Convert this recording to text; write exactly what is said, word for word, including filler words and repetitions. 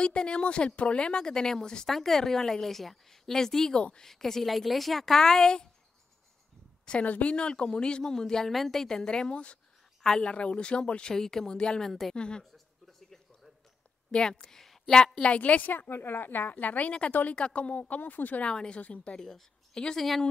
Hoy tenemos el problema que tenemos, están que derriban la iglesia. Les digo que si la iglesia cae, se nos vino el comunismo mundialmente y tendremos a la revolución bolchevique mundialmente. Uh-huh. Esa estructura sí que es correcta. Bien, la, la iglesia, la, la, la reina católica, ¿cómo, cómo funcionaban esos imperios? Ellos tenían un